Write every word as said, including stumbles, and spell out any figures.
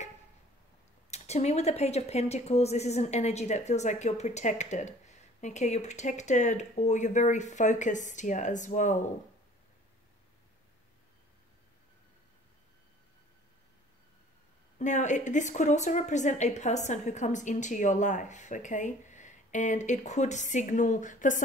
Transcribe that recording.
To me, with the Page of Pentacles, this is an energy that feels like you're protected. Okay, you're protected or you're very focused here as well. Now, it, this could also represent a person who comes into your life, okay? And it could signal, for some,